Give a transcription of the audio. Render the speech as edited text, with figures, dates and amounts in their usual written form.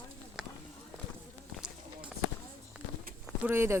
Burayı da